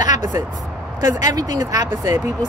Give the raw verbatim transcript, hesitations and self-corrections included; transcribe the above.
The opposites. Because everything is opposite. People